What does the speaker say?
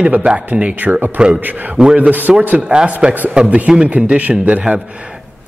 Of a back to nature approach, where the sorts of aspects of the human condition that have